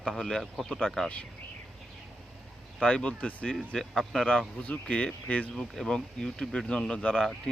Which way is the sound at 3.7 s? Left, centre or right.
Centre.